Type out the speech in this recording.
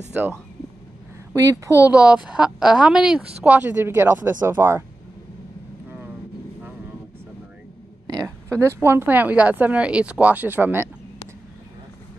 Still, we've pulled off, how many squashes did we get off of this so far? I don't know, like 7 or 8. Yeah, from this one plant we got 7 or 8 squashes from it.